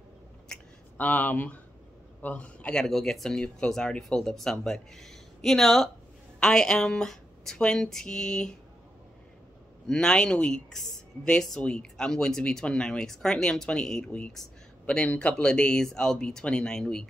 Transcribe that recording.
Well, I got to go get some new clothes. I already folded up some, but I am 29 weeks this week. I'm going to be 29 weeks. Currently, I'm 28 weeks, but in a couple of days, I'll be 29 weeks.